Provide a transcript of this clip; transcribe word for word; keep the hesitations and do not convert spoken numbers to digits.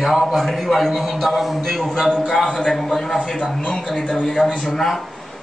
Para arriba, yo me juntaba contigo, fui a tu casa, te acompañé a una fiesta, nunca ni te lo llegué a mencionar.